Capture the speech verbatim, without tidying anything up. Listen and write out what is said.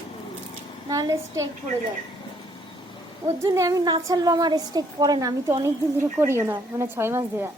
নাহলে স্টেক পড়ে যায়। ওর জন্য আমি না ছাড়লেও আমার স্টেক পড়ে না। আমি তো অনেকদিন ধরে করিও না, মানে ছয় মাস ধরে।